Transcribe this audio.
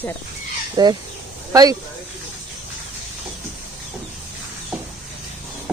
High.